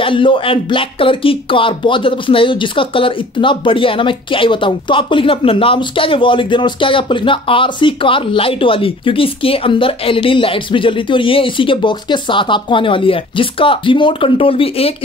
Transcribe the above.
Yellow and black colour की car बहुत ज्यादा पसंद आई, जिसका कलर इतना बढ़िया है ना, मैं क्या ही बताऊं। तो आपको लिखना अपना नाम, उसके आगे वो लिख देना और उसके आगे आपको लिखना RC car light वाली, क्योंकि इसके अंदर LED lights भी जल रही थी और ये इसी के बॉक्स के साथ आपको आने वाली है, जिसका रिमोट कंट्रोल भी एक।